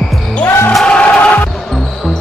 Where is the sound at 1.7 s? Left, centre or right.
Centre.